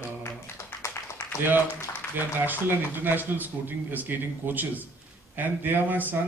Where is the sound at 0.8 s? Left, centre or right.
Left.